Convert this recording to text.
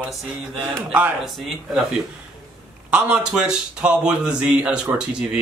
Want to see them? All right. Want to see? Enough of you. I'm on Twitch, TallBoyz with a Z _TTV.